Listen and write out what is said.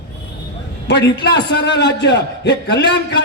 पण इथलं असणारं राज्य हे कल्याणकारी.